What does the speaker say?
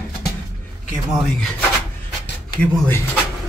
Keep moving. Keep moving.